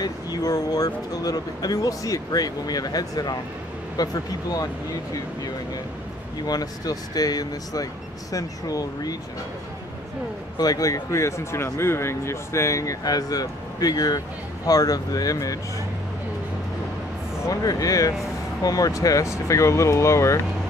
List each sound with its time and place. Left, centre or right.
0.0 s speech: left
6.4 s speech: left
10.6 s speech: left
17.5 s speech: left